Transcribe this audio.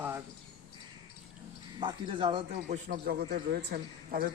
আর বাকিরা যারা তো বৈষ্ণব জগতে রয়েছেন তাদের।